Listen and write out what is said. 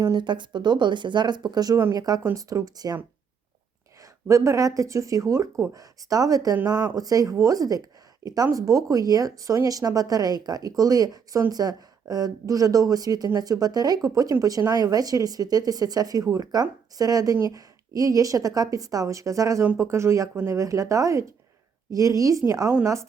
Вони так сподобалися. Зараз покажу вам, яка конструкція. Ви берете цю фігурку, ставите на оцей гвоздик, і там збоку є сонячна батарейка. І коли сонце дуже довго світить на цю батарейку, потім починає ввечері світитися ця фігурка всередині. І є ще така підставочка. Зараз вам покажу, як вони виглядають. Є різні, а у нас